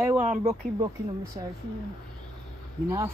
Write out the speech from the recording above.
I want broke it broke, you know, mi sorry fi yuh. Mi nah.